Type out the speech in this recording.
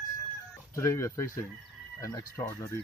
Today we are facing an extraordinary